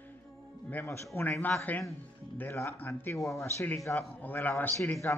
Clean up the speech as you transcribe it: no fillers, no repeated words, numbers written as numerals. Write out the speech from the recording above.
Vemos una imagen de la antigua basílica o de la basílica